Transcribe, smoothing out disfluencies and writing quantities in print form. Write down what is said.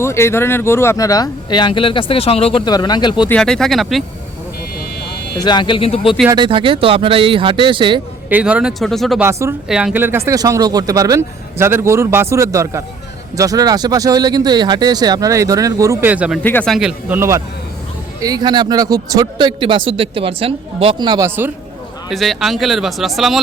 এই ধরনের গরু আপনারা এই আঙ্কেলের কাছ থেকে সংগ্রহ করতে পারবেন। আঙ্কেল, প্রতি হাটেই থাকেন আপনি? এই যে আঙ্কেল কিন্তু প্রতি হাটেই থাকে। তো আপনারা এই হাটে এসে এই ধরনের ছোট ছোট বাছুর এই আঙ্কেলের কাছ থেকে সংগ্রহ করতে পারবেন, যাদের গরুর বাছুরের দরকার। যশোরের আশেপাশে হইলে কিন্তু এই হাটে এসে আপনারা এই ধরনের গরু পেয়ে যাবেন। ঠিক আছে আঙ্কেল, ধন্যবাদ। এইখানে আপনারা খুব ছোট্ট একটি বাছুর দেখতে পাচ্ছেন, বকনা বাছুর। এই যে আঙ্কেলের বাছুর। আসসালামু।